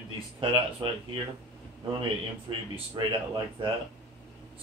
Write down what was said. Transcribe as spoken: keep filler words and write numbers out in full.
These cutouts right here. Normally an M three would be straight out like that.